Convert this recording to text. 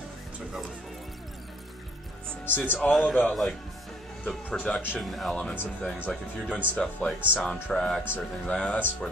Took over for a while. See, it's all about like the production elements of things. Like if you're doing stuff like soundtracks or things like that, that's where